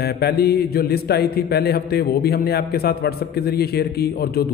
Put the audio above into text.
पहली जो लिस्ट आई थी पहले हफ्ते वो भी हमने आपके साथ व्हाट्सएप के ज़रिए शेयर की, और जो